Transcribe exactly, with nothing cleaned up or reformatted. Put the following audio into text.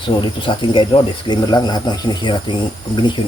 So dito sa ating guide draw, disclaimer lang, lahat ng sinishare nating combination.